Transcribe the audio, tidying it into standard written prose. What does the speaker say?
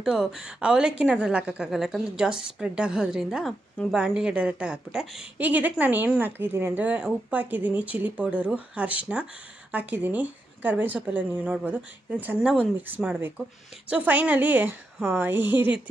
ಅವಲಕ್ಕಿನ ಅದ್ರಲ್ಲಿ ಹಾಕೋಕ್ಕಾಗಲ್ಲ, ಯಾಕಂದರೆ ಜಾಸ್ತಿ ಸ್ಪ್ರೆಡ್ ಆಗೋದ್ರಿಂದ ಬಾಣಲಿಗೆ ಡೈರೆಕ್ಟಾಗಿ ಹಾಕ್ಬಿಟ್ಟೆ. ಈಗ ಇದಕ್ಕೆ ನಾನು ಏನು ಹಾಕಿದ್ದೀನಿ ಅಂದರೆ ಉಪ್ಪು ಹಾಕಿದ್ದೀನಿ, ಚಿಲ್ಲಿ ಪೌಡರು, ಅರಿಶಿನ ಹಾಕಿದ್ದೀನಿ, ಕರ್ಬೇವಿನ ಸೊಪ್ಪೆಲ್ಲ ನೀವು ನೋಡ್ಬೋದು. ಇದನ್ನು ಚೆನ್ನಾಗಿ ಒಂದು ಮಿಕ್ಸ್ ಮಾಡಬೇಕು. ಸೊ ಫೈನಲಿ ಈ ರೀತಿ.